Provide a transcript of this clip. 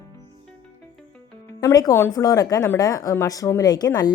നമ്മുടെ ഈ കോൺഫ്ലോറൊക്കെ നമ്മുടെ മഷ്റൂമിലേക്ക് നല്ല